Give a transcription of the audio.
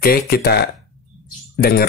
Oke, kita dengar.